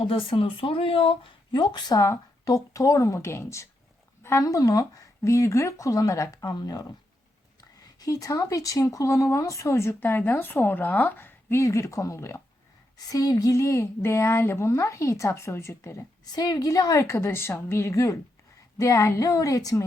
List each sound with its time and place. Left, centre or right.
0.0 s speech: left
1.2 s speech: left
2.0 s speech: left
4.2 s a sound: left
4.4 s speech: left
7.9 s speech: left
11.6 s speech: left
13.0 s speech: left
16.2 s speech: left
17.0 s speech: left